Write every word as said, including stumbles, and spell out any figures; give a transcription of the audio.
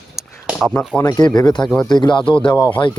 আপনার অনেকেই ভেবে থাকে হয়তো এগুলো আদৌ দেওয়া হয়।